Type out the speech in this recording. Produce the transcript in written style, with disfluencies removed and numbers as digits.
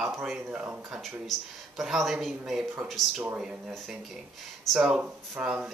Operate in their own countries, but how they may approach a story in their thinking. So from